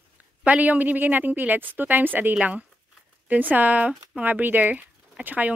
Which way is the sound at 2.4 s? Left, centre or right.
Right.